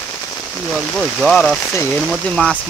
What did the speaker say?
কি বলবো, জ্বর আসছে, এর মধ্যে মাছ।